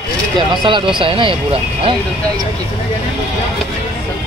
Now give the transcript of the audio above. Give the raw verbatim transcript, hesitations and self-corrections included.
क्या मसाला डोसा है ना ये पूरा है?